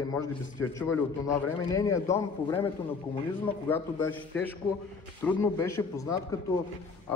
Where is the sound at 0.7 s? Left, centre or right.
Centre.